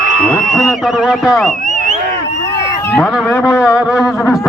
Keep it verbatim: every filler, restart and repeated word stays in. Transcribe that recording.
వచ్చిన తర్వాత మనమేమో ఆ రోజు చూపిస్తాం.